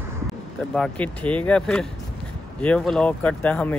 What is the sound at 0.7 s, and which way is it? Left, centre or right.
Speech, centre.